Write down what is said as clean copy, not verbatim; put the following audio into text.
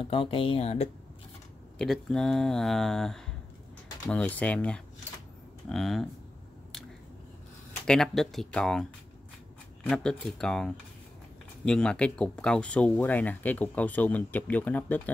Có cái đít nó, mọi người xem nha. Ừ. Cái nắp đít thì còn, nắp đít thì còn, nhưng mà cái cục cao su ở đây nè, cái cục cao su mình chụp vô cái nắp đít.